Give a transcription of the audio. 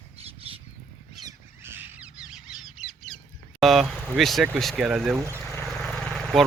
20-21 ક્યારા જેવું.